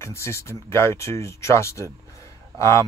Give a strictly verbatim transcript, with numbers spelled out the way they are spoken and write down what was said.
Consistent go-tos, trusted. Um,